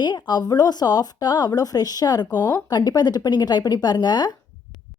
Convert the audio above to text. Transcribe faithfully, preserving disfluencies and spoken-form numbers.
அவ்வளோ சாஃப்டாக, அவ்வளோ ஃப்ரெஷ்ஷாக இருக்கும். கண்டிப்பாக இந்த டிப்பை நீங்கள் ட்ரை பண்ணி பாருங்கள்.